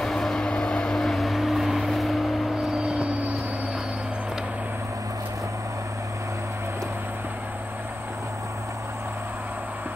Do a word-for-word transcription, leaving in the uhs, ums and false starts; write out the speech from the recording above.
(no speech)